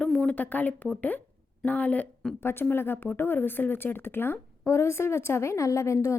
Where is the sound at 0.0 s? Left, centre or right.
Centre.